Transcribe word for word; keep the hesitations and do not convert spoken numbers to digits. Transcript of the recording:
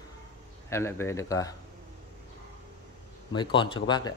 Em lại về được uh, mấy con cho các bác đấy.